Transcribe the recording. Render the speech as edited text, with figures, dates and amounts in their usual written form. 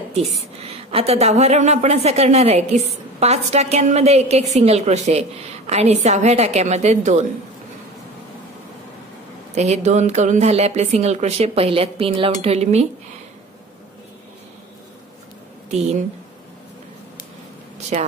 30. आता 10वा राऊंड आपण असा करणार आहे की 5 टाक्यांमध्ये एक एक सिंगल क्रोशे आणि 6व्या टाक्यामध्ये 2. तर हे 2 करून झाले आपले सिंगल क्रोशे. पहिल्यात पिन लावून ठेवली मी, 3 4.